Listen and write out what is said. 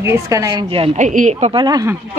Mag-iis ka na yun dyan. Ay, ihi pa pala.